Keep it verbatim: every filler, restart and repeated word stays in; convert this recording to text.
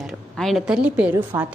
ఆయన తల్లి పేరు ఫాతిమా.